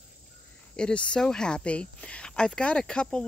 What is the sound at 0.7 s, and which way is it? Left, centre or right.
Speech, centre.